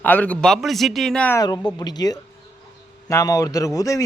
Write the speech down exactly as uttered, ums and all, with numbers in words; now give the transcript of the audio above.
அவருக்கு பப்ளிசிட்டின்னா ரொம்ப பிடிக்கும். நாம் ஒருத்தருக்கு உதவி.